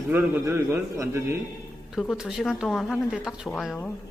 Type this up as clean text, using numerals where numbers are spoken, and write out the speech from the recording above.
죽으라는 건데요, 이건 완전히. 그거 2시간 동안 하는데 딱 좋아요.